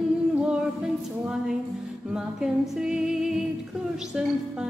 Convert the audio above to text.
Warp and twine, muck and tweed, coarse and fine.